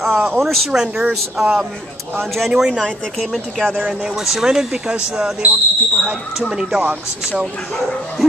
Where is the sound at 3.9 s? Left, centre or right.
Centre.